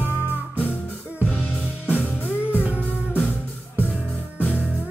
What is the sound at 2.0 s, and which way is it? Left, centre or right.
Music, left.